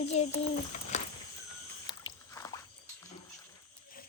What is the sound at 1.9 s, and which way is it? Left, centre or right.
Biting, centre.